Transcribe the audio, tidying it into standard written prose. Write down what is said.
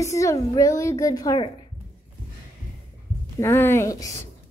This is a really good part. Nice.